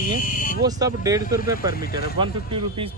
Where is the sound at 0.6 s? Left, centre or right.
Centre.